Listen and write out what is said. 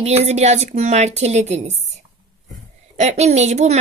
Birbirinizi birazcık markelediniz. Öğretmen mecbur.